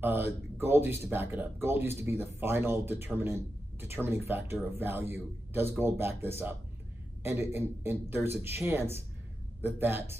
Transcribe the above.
Gold used to back it up. Gold used to be the final determining factor of value. Does gold back this up? And there's a chance that that